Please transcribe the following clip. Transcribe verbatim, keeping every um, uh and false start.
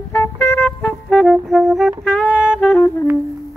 (no speech)